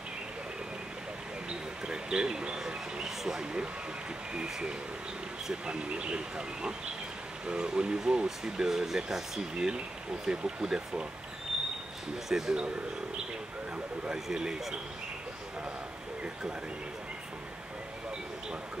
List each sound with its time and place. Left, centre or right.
1.5 s a sound: centre
4.3 s speech: centre
12.3 s speech: centre
14.1 s speech: centre